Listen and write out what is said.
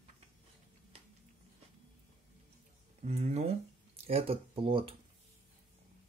Ну, этот плод.